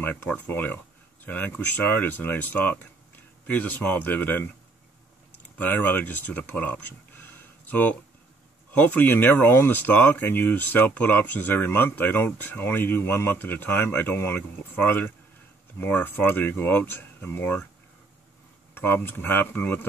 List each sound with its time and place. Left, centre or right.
0.0 s speech: left
5.6 s speech: left
18.8 s speech: left